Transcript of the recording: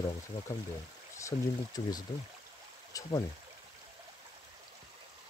라고 생각하면 돼요. 선진국 중에서도 초반에.